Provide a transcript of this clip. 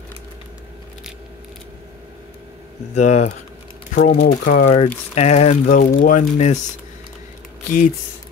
The promo cards and the Oneness Geats.